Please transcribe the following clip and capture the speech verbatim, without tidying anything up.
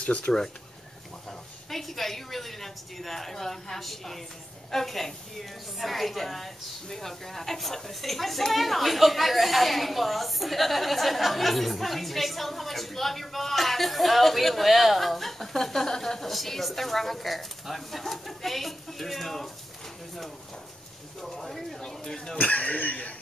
Just direct. Thank you guys. You really didn't have to do that. I really Well, happy Boss's appreciate it. Day. Okay. Thank you so Have a good day. much. We hope you're happy. Excellent. I plan on it. We hope you're a happy boss. Lisa's coming today. Tell them how much you love your boss. Oh, we will. She's the rocker. I'm not. Thank you. There's no, there's no, there's no union.